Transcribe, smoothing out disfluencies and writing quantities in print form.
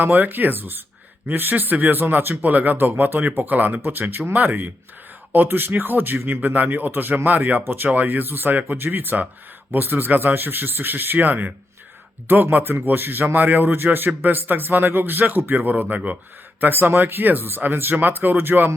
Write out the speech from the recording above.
Jak Jezus. Nie wszyscy wiedzą, na czym polega dogmat o niepokalanym poczęciu Marii. Otóż nie chodzi w nim bynajmniej o to, że Maria poczęła Jezusa jako dziewica, bo z tym zgadzają się wszyscy chrześcijanie. Dogmat ten głosi, że Maria urodziła się bez tak zwanego grzechu pierworodnego, tak samo jak Jezus, a więc, że matka urodziła